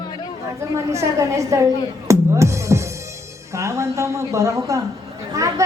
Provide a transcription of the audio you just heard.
माझं मनीषा गणेश दळवी. बर बर बर. काय म्हणता मग, बरं हो का? हा.